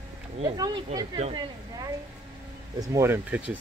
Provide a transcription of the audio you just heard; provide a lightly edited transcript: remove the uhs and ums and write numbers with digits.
Ooh, There's only pictures in it, Daddy. It's more than pictures.